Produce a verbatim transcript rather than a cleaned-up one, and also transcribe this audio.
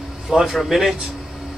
Fly for a minute.